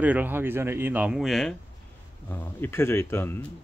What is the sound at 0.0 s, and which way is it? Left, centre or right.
Speech, centre.